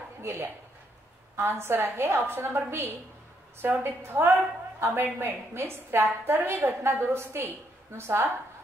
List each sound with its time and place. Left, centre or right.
0.2 s a woman's voice: right
4.3 s a woman's voice: right